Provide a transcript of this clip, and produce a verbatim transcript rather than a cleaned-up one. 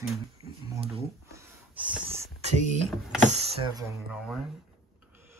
Model T seven nine.